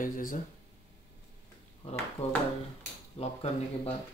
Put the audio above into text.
ऐसा। और आपको अगर लॉक करने के बाद।